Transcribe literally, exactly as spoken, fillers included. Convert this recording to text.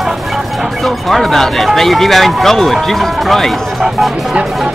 What's so hard about this that you keep having trouble with? Jesus Christ. It's difficult.